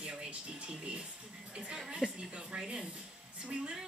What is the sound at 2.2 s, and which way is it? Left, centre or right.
A woman's voice, right.